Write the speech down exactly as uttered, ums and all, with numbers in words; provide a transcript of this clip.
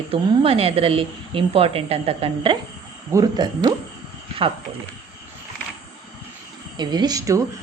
ತುಂಬಾ ಅದರಲ್ಲಿ ಇಂಪಾರ್ಟೆಂಟ್ ಅಂತ ಕಂಡ್ರೆ ಗುರುತನ್ನು ಹಾಕ್ಕೊಳ್ಳಿ. ಇವಿಷ್ಟು.